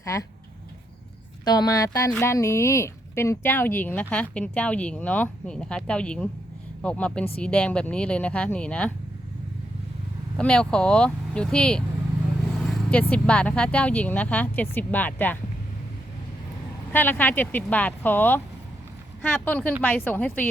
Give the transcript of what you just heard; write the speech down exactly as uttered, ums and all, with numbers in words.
คะ ต่อมาด้านด้านนี้เป็นเจ้าหญิงนะคะ เป็นเจ้าหญิงเนาะนี่นะคะ เจ้าหญิง ออกมาเป็นสีแดงแบบนี้เลยนะคะ นี่นะ ป้าแมวขออยู่ที่ เจ็ดสิบบาทนะคะ เจ้าหญิงนะคะเจ็ดสิบบาทจ้ะ ถ้าราคาเจ็ดสิบบาทขอ ห้าต้นขึ้นไปส่งให้ฟรี